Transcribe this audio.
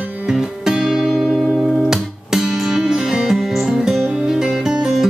(no speech)